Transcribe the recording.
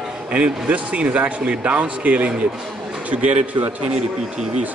And this scene is actually downscaling it to get it to a 1080p TV.